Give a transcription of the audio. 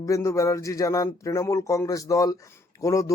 দিব্যেন্দু ব্যানার্জি জানান, তৃণমূল কংগ্রেস দল কোনো